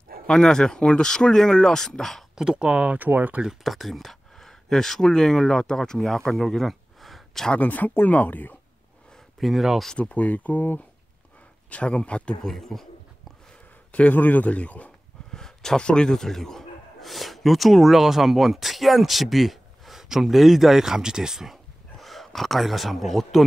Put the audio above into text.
안녕하세요. 오늘도 시골 여행을 나왔습니다. 구독과 좋아요 클릭 부탁드립니다. 예, 시골 여행을 나왔다가 좀 약간 여기는 작은 산골 마을이에요. 비닐하우스도 보이고 작은 밭도 보이고 개소리도 들리고 잡소리도 들리고, 이쪽으로 올라가서 한번 특이한 집이 좀 레이더에 감지됐어요. 가까이 가서 한번 어떤